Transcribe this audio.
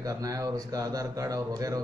करना है और उसका आधार कार्ड और वगैरह।